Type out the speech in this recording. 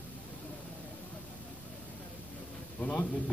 Voilà.